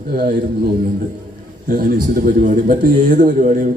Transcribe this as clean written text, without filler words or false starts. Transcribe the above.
ആയിരുന്നു തോന്നുന്നുണ്ട് അനീഷിന്റെ പരിപാടി. മറ്റ് ഏത് പരിപാടികളും.